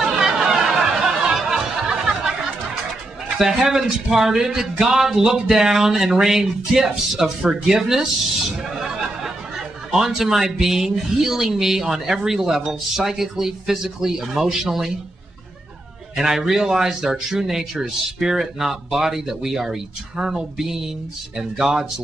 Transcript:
The heavens parted, God looked down and rained gifts of forgiveness onto my being, healing me on every level, psychically, physically, emotionally. And I realized our true nature is spirit, not body, that we are eternal beings, and God's